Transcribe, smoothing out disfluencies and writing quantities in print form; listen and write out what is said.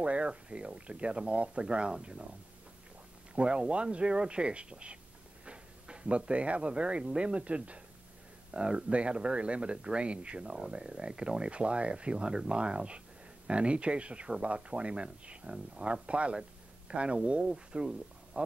Airfield to get them off the ground, you know. Well, 10 chased us, but they have a very limited, they had a very limited range, you know. They could only fly a few hundred miles. And he chased us for about 20 minutes. And our pilot kind of wove through.